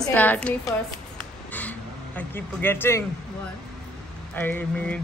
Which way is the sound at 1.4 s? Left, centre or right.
Centre.